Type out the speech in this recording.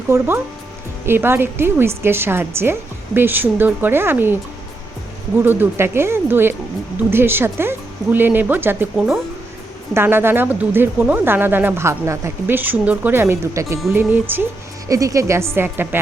করব। এবার একটি হুইস্কের সাহায্যে বেশ সুন্দর করে আমি গুঁড়ো দুধটাকে দুধের সাথে গুলে নেব, যাতে কোনো দানা দানা দুধের কোনো দানা দানা ভাব না থাকে। বেশ সুন্দর করে আমি দুধটাকে গুলে নিয়েছি। এদিকে গ্যাসে একটা প্যান।